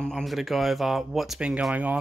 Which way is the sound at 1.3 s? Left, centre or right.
Right.